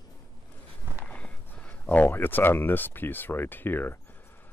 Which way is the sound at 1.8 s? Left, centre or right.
Left.